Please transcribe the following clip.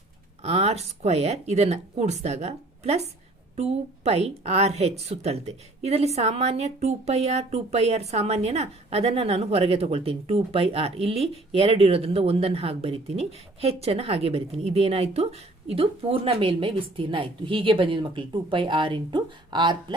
R square ಇದನ್ನು ಕೂಡಿಸಿದಾಗ plus two pi r h ಸುತ್ತಳತೆ. ಇದರಲ್ಲಿ ಸಾಮಾನ್ಯ two pi r, two pi r ಸಾಮಾನ್ಯನ, ಅದನ್ನು ನಾನು ಹೊರಗೆ ತಗೊಳ್ತೀನಿ. Two pi R, ಇಲ್ಲಿ ಎರಡು ಇರೋದ್ರಿಂದ ಒಂದನ್ನು ಹಾಗೆ ಬರಿತೀನಿ, ಹೆಚ್ಚನ್ನು ಹಾಗೆ ಬರಿತೀನಿ. ಇದೇನಾಯಿತು? ಇದು ಪೂರ್ಣ ಮೇಲ್ಮೈ ವಿಸ್ತೀರ್ಣ ಆಯಿತು. ಹೀಗೆ ಬಂದಿದೆ ಮಕ್ಕಳು, two pi r into r plus.